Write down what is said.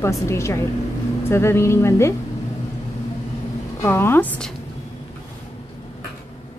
Percentage ஆயிரும். So the meaning வந்து cost.